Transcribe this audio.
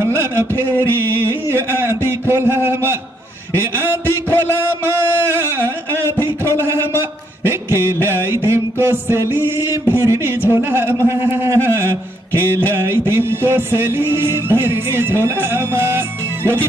भन्लान् फेरि आँधी खोलामा, ए आँधी खोलामा, आँधी खोलामा, ए के ल्याइदिउँ कोसेली भिर्नी झोलामा, के ल्याइदिउँ कोसेली भिर्नी झोलामा। यो।